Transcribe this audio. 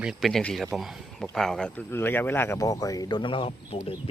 เป็นจังซี่ครับผมบักพร้าวก็ระยะเวลาก็บ่ค่อยโดนน้ำเนาะครับปลูกได้